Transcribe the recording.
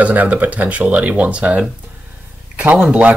Doesn't have the potential that he once had. Colin Black.